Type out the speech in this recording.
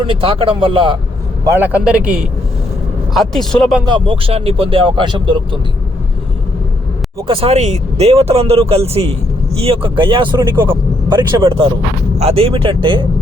తాకడం వల్ల వాళ్ళకందరికీ అతి సులభంగా మోక్షాన్ని పొందే అవకాశం దొరుకుతుంది. ఒకసారి దేవతలందరూ కలిసి ఈ యొక్క గయాసురునికి ఒక పరీక్ష పెడతారు. అదేమిటంటే,